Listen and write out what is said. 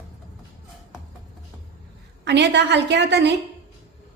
आणि आता हलक्या हाताने.